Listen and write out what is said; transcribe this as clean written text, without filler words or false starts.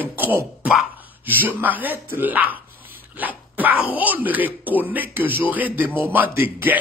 Vaincront pas. Je m'arrête là. La parole reconnaît que j'aurai des moments de guerre.